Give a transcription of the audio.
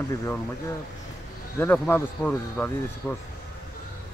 Επιβιώνουμε και δεν έχουμε άλλους πόρους, δηλαδή δυστυχώς.